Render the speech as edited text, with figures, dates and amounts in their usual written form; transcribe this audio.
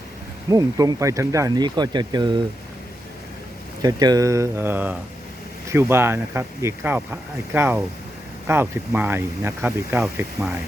มุ่งตรงไปทางด้านนี้ก็จะเจอ คิวบานะครับ อีก9 90 ไมล์นะครับ อีก 90 ไมล์